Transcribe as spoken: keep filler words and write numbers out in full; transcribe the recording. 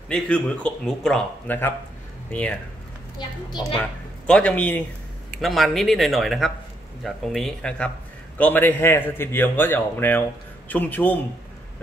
นี่คือหมูหมูกรอบนะครับเนี่ย อย่าเพิ่งกิน ออกมา นะ ก็จะมีน้ำมันนิดๆหน่อยๆนะครับ จากตรงนี้นะครับ ก็ไม่ได้แห้งซะทีเดียวก็จะออกแนวชุ่มๆ